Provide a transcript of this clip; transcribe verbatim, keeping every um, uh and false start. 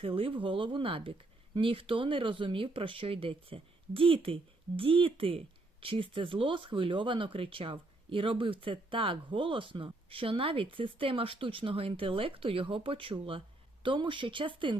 Схилив голову набік. Ніхто не розумів, про що йдеться. Діти! Діти! Чисте зло схвильовано кричав і робив це так голосно, що навіть система штучного інтелекту його почула, тому що частинка.